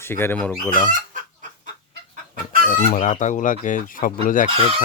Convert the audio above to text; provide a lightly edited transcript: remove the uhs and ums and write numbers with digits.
শিকারি মোরগগুলা রাতাগুলাকে সবগুলো যে একসাথে।